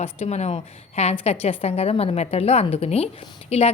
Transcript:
First మనం hands cut చేస్తాం కదా మన మెథడ్లో, అందుకుని ఇలా.